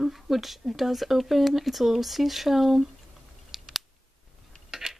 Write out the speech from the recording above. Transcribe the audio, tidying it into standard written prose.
Which does open. It's a little seashell.